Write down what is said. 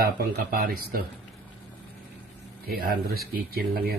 Usapang kaparis to. Kay Andrew's Kitchen lang yan.